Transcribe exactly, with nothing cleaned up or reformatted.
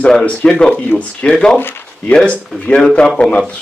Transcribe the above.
Izraelskiego i judzkiego jest wielka ponad.